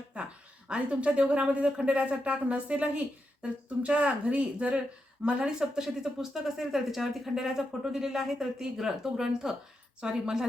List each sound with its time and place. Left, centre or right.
0.7 s speech: centre